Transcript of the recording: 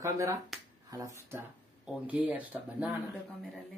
Kamera, halafu tutaongea, tutabanana. Ndo kamera.